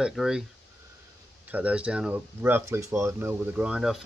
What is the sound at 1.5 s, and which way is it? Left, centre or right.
Speech, centre.